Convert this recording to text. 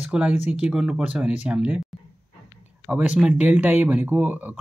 यसको लागि चाहिँ के गर्नुपर्छ भने चाहिँ हामीले अब यसमा डेल्टा ए भनेको।